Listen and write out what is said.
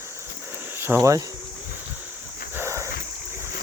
সবাই।